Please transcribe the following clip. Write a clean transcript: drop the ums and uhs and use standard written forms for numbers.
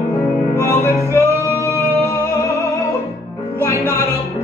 Well, if so, why not a